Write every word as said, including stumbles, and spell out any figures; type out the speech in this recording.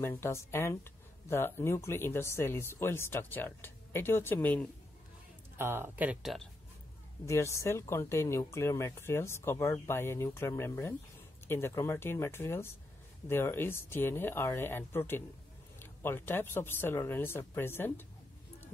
Filamentous and the nuclei in the cell is well structured. এটি হচ্ছে main character. Their cell contain nuclear materials covered by a nuclear membrane. In the chromatin materials there is D N A, R N A and protein. All types of cell organelles are present.